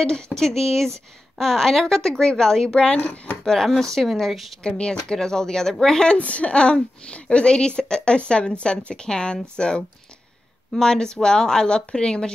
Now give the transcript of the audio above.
To these. I never got the Great Value brand, but I'm assuming they're going to be as good as all the other brands. It was 87 cents a can, so might as well. I love putting a bunch of